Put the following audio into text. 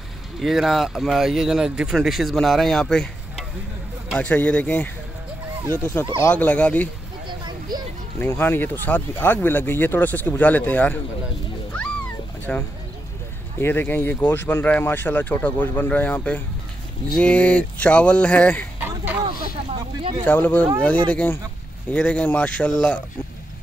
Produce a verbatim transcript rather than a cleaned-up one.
ये जना ये जो ना डिफरेंट डिशेस बना रहे हैं यहाँ पे। अच्छा ये देखें, ये तो उसने तो आग लगा दी। नहीं खान, ये तो साथ भी आग भी लग गई। ये थोड़ा सा इसकी बुझा लेते हैं यार। अच्छा ये देखें, ये गोश्त बन रहा है माशाल्लाह, छोटा गोश्त बन रहा है यहाँ पे। ये चावल है, चावल ये देखें, ये देखें माशाल्लाह।